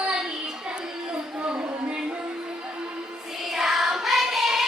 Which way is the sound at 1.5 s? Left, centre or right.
Right.